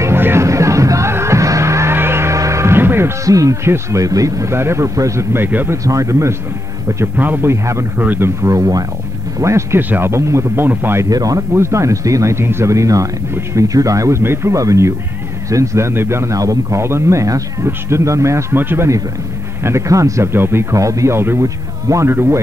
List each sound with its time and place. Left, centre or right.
0.0 s music: right
3.3 s speech: right
5.9 s speech: right
7.2 s speech: right
8.4 s speech: right
9.8 s speech: right
11.1 s speech: right
11.5 s speech: right
18.6 s speech: right
19.6 s speech: right
20.3 s speech: right
22.1 s speech: right